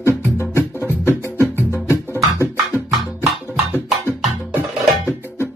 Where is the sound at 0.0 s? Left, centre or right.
Left.